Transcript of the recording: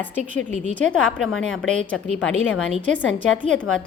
Plastic sheet લીધી છે, તો આ પ્રમાણે આપણે ચકરી પાડી લેવાની છે સંચાથી અથવા.